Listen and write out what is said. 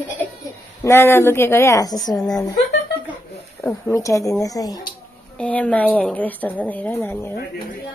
नाना लुकेको अरे हाँसेछु नाना। मिठाई दिँदैछ है। ए माया भनेको यस्तो हुन्छ नि हेर नानीहरू।